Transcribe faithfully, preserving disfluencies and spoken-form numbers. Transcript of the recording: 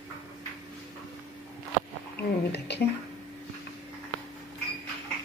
ये देखिए।